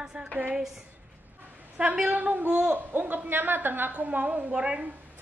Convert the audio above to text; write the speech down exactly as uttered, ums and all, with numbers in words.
Masak guys. Sambil nunggu ungkepnya matang, aku mau goreng.